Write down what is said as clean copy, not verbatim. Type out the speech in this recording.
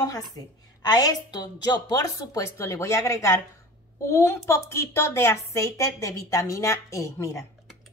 A hacer. A esto yo, por supuesto, le voy a agregar un poquito de aceite de vitamina E. Mira.